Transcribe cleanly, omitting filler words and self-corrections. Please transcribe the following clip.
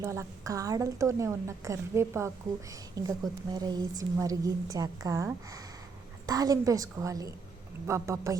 అలా కాడలతోనే ఉన్న కరివేపాకు ఇంకా కొత్తిమీర వేసి మరిగించాక తాలింపు వేసుకోవాలి. అబ్బబ్బబ్బా!